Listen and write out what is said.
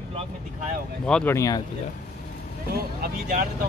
Blog में दिखाया होगा। बहुत बढ़िया है। तो अभी जा रहा।